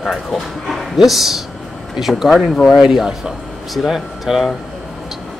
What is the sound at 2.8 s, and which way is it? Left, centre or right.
Speech, centre.